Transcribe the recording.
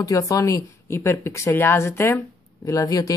Ότι η οθόνη υπερπιξελιάζεται, δηλαδή ότι